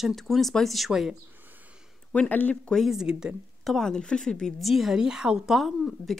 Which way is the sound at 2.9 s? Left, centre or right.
Centre.